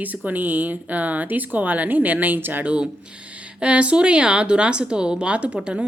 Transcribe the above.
తీసుకోవాలని నిర్ణయించాడు. సూరయ్య దురాశతో బాతు పొట్టను